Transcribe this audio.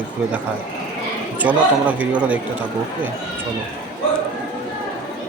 ঘুরে দেখায়। চলো তোমরা ভিডিওটা দেখতে থাকো, ওকে চলো।